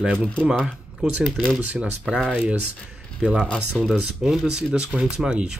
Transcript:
Levam para o mar, concentrando-se nas praias, pela ação das ondas e das correntes marítimas.